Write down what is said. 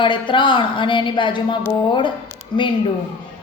3 અને એની બાજુમાં ગોળ મીંડું.